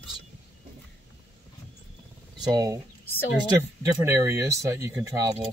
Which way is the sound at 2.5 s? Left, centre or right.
Centre.